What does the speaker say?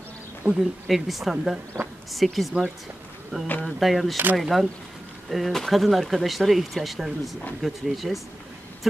Bugün Elbistan'da 8 Mart dayanışmayla kadın arkadaşlara ihtiyaçlarımızı götüreceğiz.